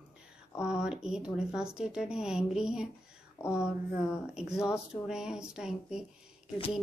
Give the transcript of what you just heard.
और ये थोड़े फ्रस्ट्रेटेड हैं, एंग्री हैं और एग्जॉस्ट हो रहे हैं इस टाइम पे, क्योंकि।